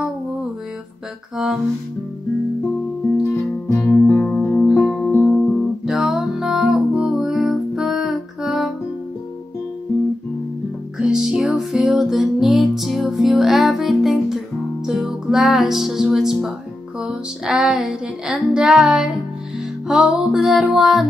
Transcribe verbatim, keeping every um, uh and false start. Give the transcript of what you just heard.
Who you've become. Don't know who you've become. 'Cause you feel the need to view everything through blue glasses with sparkles added. And I hope that one